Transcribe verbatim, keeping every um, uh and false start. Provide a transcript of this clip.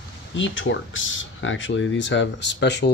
E-Torx. Actually, these have special